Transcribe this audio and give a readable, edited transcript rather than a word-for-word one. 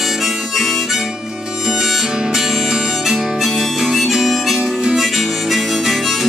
(no speech)